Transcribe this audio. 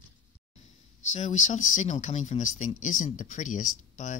So we saw the signal coming from this thing isn't the prettiest, but